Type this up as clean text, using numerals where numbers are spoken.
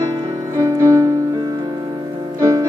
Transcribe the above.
(no speech)